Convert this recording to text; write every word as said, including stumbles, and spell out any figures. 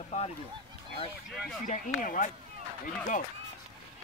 Up out of there. All right. You see that end, right? There you go.